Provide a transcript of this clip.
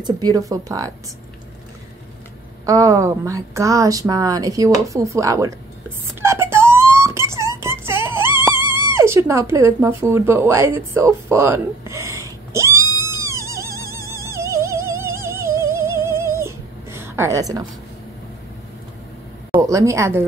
It's a beautiful pot. Oh my gosh, man. If you were fufu, I would slap it up. Get it, get it. I should not play with my food, but why is it so fun? All right, that's enough. Oh, let me add the